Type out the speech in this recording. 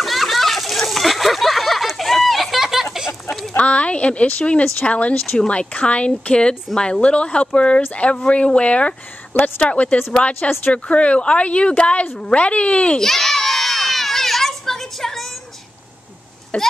I am issuing this challenge to my kind kids, my little helpers everywhere. Let's start with this Rochester crew. Are you guys ready? Yeah! For the Ice Bucket Challenge! Let's